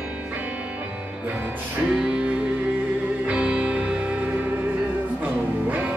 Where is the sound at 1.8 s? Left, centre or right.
Centre.